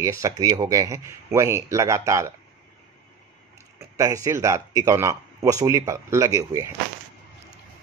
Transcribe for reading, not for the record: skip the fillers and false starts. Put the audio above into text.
सक्रिय हो गए हैं। वहीं लगातार तहसीलदार इकौना वसूली पर लगे हुए हैं।